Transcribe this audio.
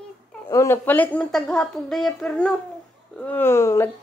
Oh, nagpalit man taghapog diaper, no.